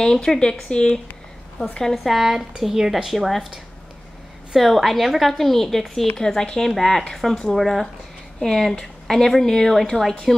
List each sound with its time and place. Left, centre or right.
0.0 s speech: centre
2.0 s a woman's voice: centre
4.6 s a woman's voice: centre